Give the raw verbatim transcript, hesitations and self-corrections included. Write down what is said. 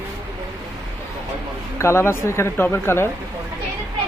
Colour আছে এখানে টবের কালার।